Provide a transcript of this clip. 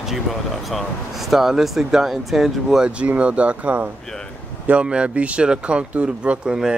gmail.com. stylistic.intangible@gmail.com. Yeah. Yo, man, be sure to come through to Brooklyn, man.